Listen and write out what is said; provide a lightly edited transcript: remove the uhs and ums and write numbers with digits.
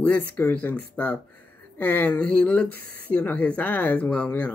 Whiskers and stuff. And he looks, you know, his eyes, well, you know.